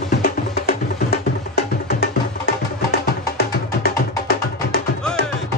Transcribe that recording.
(no speech)